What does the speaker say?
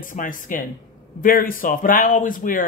My skin. Very soft, but I always wear